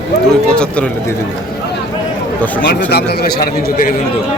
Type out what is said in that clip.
2.75 হলে দিয়ে দিবে। দর্শক শুনছেন মানুষের দাম থাকবে 350 দেখে দেন তো।